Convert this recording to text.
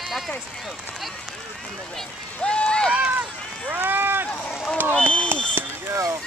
That guy's a coach in the red. Run! Oh, Mace. There we go.